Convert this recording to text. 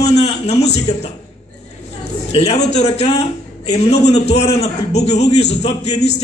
На музиката. Лявата ръка е много натоварена при буги-вуги, затова пианистите.